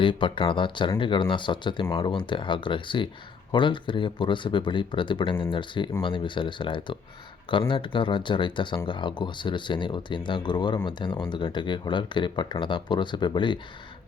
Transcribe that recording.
ಪಟ್ಟಣದ ಚರಂಡಿಗಳನ್ನು ಸ್ವಚ್ಛತೆ ಮಾಡುವಂತೆ ಆಗ್ರಹಿಸಿ ಹೊಳಲ್ಕೆರೆಯ ಪುರಸಭೆ ಬಳಿ ಪ್ರತಿಭಟನೆ ನಡೆಸಿ ಮನವಿ ಸಲ್ಲಿಸಲಾಯಿತು. ಕರ್ನಾಟಕ ರಾಜ್ಯ ರೈತ ಸಂಘ ಹಾಗೂ ಹಸಿರು ಸೇನೆ ವತಿಯಿಂದ ಗುರುವಾರ ಮಧ್ಯಾಹ್ನ 1 ಗಂಟೆಗೆ ಹೊಳಲ್ಕೆರೆ ಪಟ್ಟಣದ ಪುರಸಭೆ ಬಳಿ.